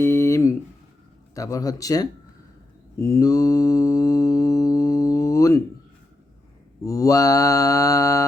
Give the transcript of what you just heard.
তারপর হচ্ছে নুন, ওয়াও।